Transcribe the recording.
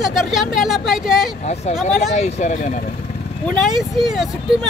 दर्जा मिळाला पाहिजे. आज सरकारला काय इशारा देणार आहे? उन्हाळी सुट्टी.